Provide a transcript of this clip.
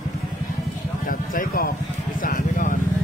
จัดไส้กรอกอีสานไปก่อน